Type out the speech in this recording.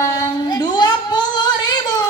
20.000.